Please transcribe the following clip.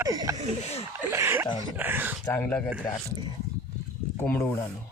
चांगला काहीतरी आठवलं. कोंबडं उडालो.